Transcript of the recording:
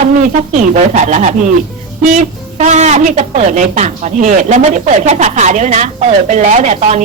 มีสักกี่บริษัทแล้วคะพี่ที่กล้าที่จะเปิดในต่างประเทศ แล้วไม่ได้เปิดแค่สาขาเดียวนะ เปิดไปแล้วเนี่ยตอน